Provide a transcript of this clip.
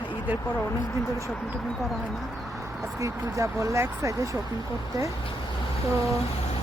ঈদের পর অনেক দিন ধরে শপিং টপিং করা হয় না, আজকে একটু যাবো লেক সাইডে শপিং করতে। তো।